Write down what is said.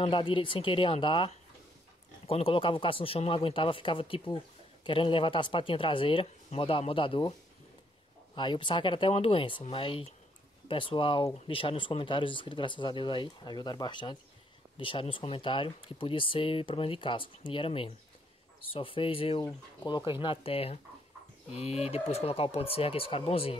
Andar direito, sem querer andar. Quando colocava o casco no chão não aguentava, ficava tipo querendo levantar as patinhas traseiras, modador. Aí eu pensava que era até uma doença, mas o pessoal deixaram nos comentários, inscritos, graças a Deus aí, ajudaram bastante. Deixaram nos comentários que podia ser problema de casco, e era mesmo. Só fez eu colocar ele na terra e depois colocar o pó de serra, que eles ficaram bonzinhos.